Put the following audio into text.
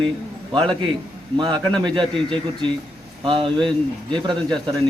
వాళ్ళకి మా అఖండ మెజార్టీని చేకూర్చి జయప్రదం చేస్తారని.